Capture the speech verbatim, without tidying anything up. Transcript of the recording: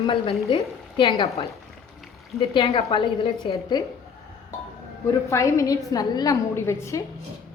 ML வந்து தேங்காய் பால். இந்த தேங்காய் பாலை இதில் சேர்த்து ஒரு ஃபைவ் மினிட்ஸ் நல்லா மூடி வச்சு.